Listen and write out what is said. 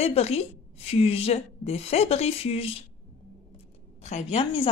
Fébrifuges, des fébrifuges. Très bien, mes